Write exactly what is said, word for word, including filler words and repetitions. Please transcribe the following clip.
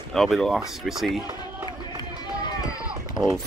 That'll be the last we see of.